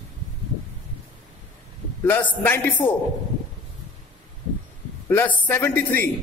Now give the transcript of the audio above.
plus 94 plus 73.